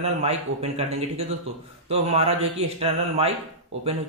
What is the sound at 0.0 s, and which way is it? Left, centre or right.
Speech, centre.